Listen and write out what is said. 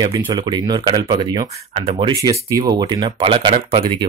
அப்படின்னு சொல்லக்கூடிய இன்னொரு கடல் பகுதியும் அந்த மொரிஷியஸ் தீவை ஓட்டின பல கடற்பகுதிக்கு.